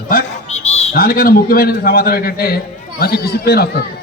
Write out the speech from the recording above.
But దానికన్నా ముఖ్యమైన సమాధానం ఏంటంటే మంచి డిసిప్లిన్ వస్తుంది.